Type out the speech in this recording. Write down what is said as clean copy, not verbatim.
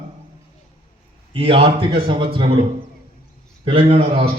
ఈ ఆర్థిక సంవత్సరంలో తెలంగాణ రాష్ట్ర.